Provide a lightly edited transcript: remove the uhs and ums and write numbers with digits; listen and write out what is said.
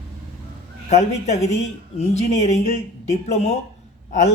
கல்வி தகுதி இன்ஜினியரிங்கில் டிப்ளமோ.